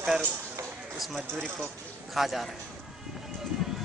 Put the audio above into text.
कर उस मजदूरी को खा जा रहा है।